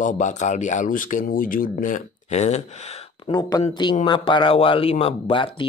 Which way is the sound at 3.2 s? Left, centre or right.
Centre.